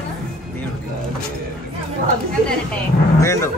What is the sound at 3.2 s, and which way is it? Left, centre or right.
Speech, centre.